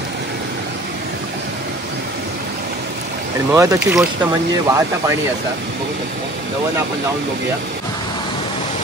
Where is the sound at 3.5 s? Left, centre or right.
Centre.